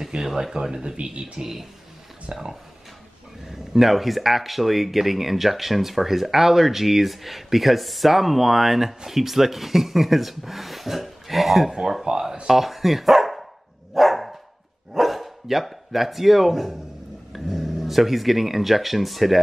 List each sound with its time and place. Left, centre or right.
0.0 s speech: centre
1.0 s speech: right
1.4 s speech: centre
2.3 s speech: right
3.4 s a sound: centre
3.8 s speech: centre
11.7 s speech: centre
12.4 s speech: centre
13.9 s dog: centre
15.0 s speech: centre